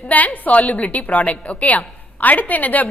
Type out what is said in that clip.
Than solubility product. ஓகேயா? அடுத்து என்னது?